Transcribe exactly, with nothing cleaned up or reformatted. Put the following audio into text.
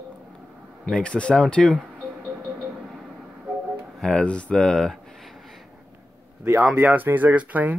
Makes the sound too. Has the the ambiance music is playing.